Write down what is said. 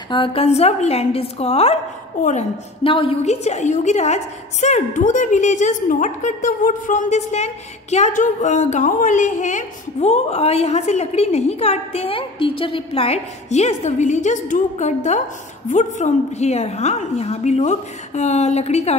Conserved land is called Oran. Now Yogiraj, sir, do the villagers not cut the wood from this land? क्या जो गांव वाले हैं वो यहाँ से लकड़ी नहीं काटते हैं? Teacher replied, yes, the villagers do cut the wood from here. हाँ, यहाँ भी लोग लकड़ी काटते।